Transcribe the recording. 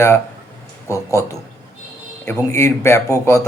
কত এবং এর ব্যাপকতা।